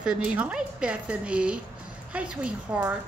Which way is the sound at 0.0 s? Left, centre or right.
Centre.